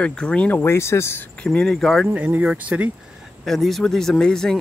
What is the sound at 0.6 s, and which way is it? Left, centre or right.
Speech, left.